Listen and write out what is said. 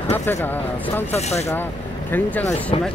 앞에가 산사태가 굉장히